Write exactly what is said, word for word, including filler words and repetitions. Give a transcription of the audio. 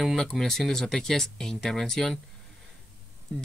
Una combinación de estrategias e intervención.